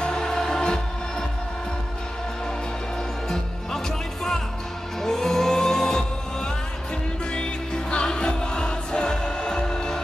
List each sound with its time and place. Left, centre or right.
0.0 s music: centre
3.3 s music: centre